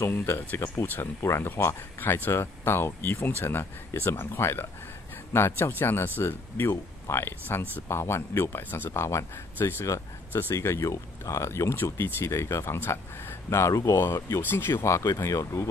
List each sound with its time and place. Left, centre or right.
0.0 s speech: left
8.9 s speech: left
9.8 s speech: left
13.9 s speech: left